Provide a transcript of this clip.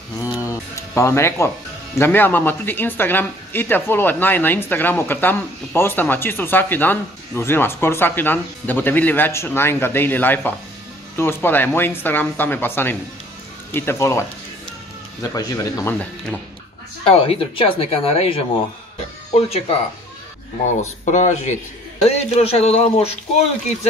Pa vam je rekel, da mi imamo tudi Instagram, idite followat naj na Instagramu, ker tam postamo čisto vsak dan, oziroma skoraj vsak dan, da boste videli več najinega daily lifea. Tu spodaj je moj Instagram, tam je pa Sanin. Idite followat. Zdaj pa je že verjetno mende, gremo. Evo, hitro česnika narežemo, oljčeka malo spražiti. Hitro še dodamo školjkice.